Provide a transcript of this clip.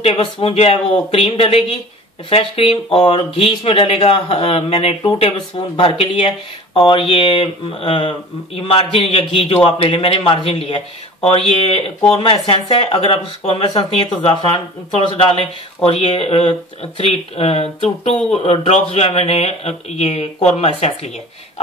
Tablespoon जो है वो क्रीम डलेगी, फ्रेश क्रीम, और घी इसमें डलेगा। मैंने 2 टेबलस्पून भर के लिया है। और ये मार्जिन या घी जो आप ले लें, मैंने मार्जिन लिया है। और ये कोरमा एसेंस है, अगर आप कोरमा एसेंस नहीं है तो ज़ाफ़रान थोड़ा सा डालें। और ये 2 ड्रॉप्स जो है मैंने ये कोरमा एसेंस लिया है।